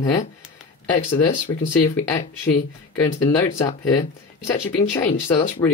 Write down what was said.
Here, exit this, we can see if we actually go into the Notes app here, it's actually been changed, so that's really